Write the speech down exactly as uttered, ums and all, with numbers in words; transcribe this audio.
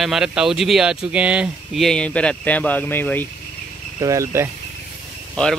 हमारे ताऊ जी भी आ चुके हैं, ये यहीं पे रहते हैं बाग में ही भाई, ट्वेल्व पे। और।